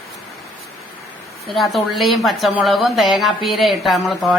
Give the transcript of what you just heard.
ഇതിനകത്ത് ഉള്ളിയും പച്ചമുളകും തേങ്ങാപ്പീര ഇട്ട് നമ്മൾ തോരൻ.